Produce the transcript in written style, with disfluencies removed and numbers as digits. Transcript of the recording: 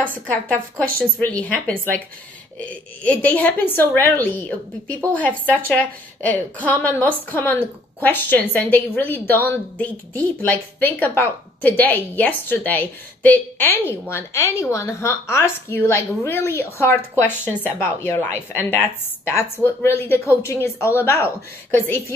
Tough questions really happens. Like, they happen so rarely. People have such a most common questions, and they really don't dig deep. Like, think about today, yesterday. Did anyone ask you like really hard questions about your life? And that's what really the coaching is all about. Because if